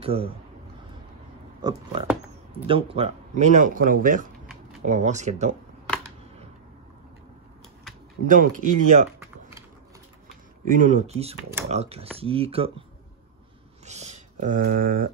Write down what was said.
Hop, voilà. Donc voilà. Maintenant qu'on a ouvert, on va voir ce qu'il y a dedans. Donc il y a une notice, bon, voilà, classique.